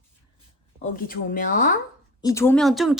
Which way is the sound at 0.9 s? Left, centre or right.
Left.